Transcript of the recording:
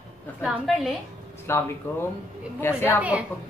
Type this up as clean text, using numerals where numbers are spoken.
सलाम कर लें। अस्सलाम वालेकुम, कैसे हैं आप?